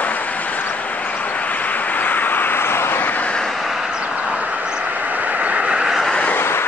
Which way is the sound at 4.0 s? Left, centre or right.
Centre.